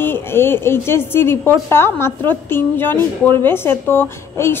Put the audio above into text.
এই HSG রিপোর্টটা মাত্র 3 জনই করবে, সে তো এই।